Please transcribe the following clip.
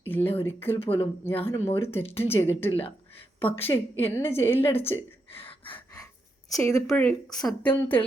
ഇല്ല, ഒരിക്കൽ പോലും ഞാനും ഒരു തെറ്റും ചെയ്തിട്ടില്ല. പക്ഷേ എന്നെ ജയിലിലടച്ച് ചെയ്തപ്പോഴ് സത്യം.